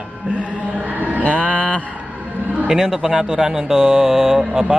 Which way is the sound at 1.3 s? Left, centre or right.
Right.